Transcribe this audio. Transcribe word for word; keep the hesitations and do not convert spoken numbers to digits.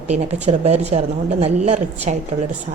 പ്രോട്ടീനൊക്കെ ചെറുപയർ ചേർന്നുകൊണ്ട് നല്ല റിച്ച് ആയിട്ടുള്ളൊരു സാധനം.